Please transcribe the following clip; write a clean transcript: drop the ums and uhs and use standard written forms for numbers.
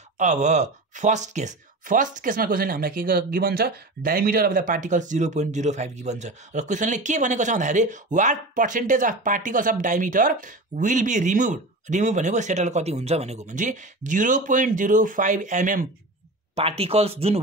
अब फर्स्ट केसमा क्वेसनले हामीलाई के गिभन छ? Diameter of the particles 0.05 given छ। र क्वेसनले के भनेको छ भन्दाखेरि, what percentage of particles of diameter will be remove? Remove भनेको सेटल कति हुन्छ भनेको। भनेपछि 0.05 mm पार्टिकल्स जुन।